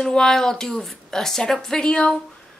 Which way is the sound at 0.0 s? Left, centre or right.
Centre.